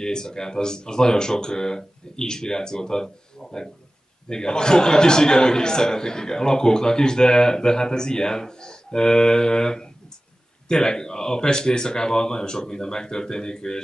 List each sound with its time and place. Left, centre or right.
0.0 s a man's voice: centre